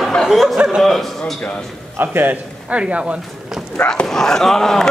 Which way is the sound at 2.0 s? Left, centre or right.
Right.